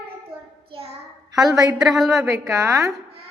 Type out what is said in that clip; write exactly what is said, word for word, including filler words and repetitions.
ಹಲ್ವಾ ಇದ್ರೆ ಹಲ್ವಾ ಬೇಕಾ?